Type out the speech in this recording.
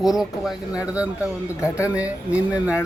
ಪೂರ್ವಕವಾಗಿ ನಡೆದಂಥ ಒಂದು ಘಟನೆ ನಿನ್ನೆ.